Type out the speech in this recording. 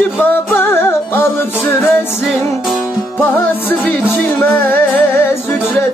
Babam alıp süresin, pahası biçilmez ücret.